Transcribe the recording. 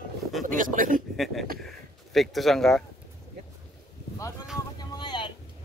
Matigas pala yun. Pektusan ka? Bago lumabas yung mga yan.